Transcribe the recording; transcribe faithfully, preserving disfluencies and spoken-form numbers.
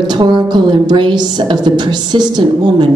Rhetorical embrace of the persistent woman.